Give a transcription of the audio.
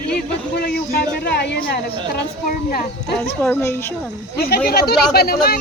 Ikot mo lang yung camera, ayan na, nag-transform na. Transformation. Yung kay Mirador, iba naman.